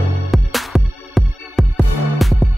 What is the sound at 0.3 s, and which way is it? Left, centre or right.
Music, centre.